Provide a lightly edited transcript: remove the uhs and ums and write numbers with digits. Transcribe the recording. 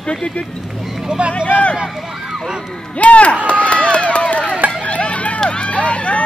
Good, good, good. Go back, go back. Yeah!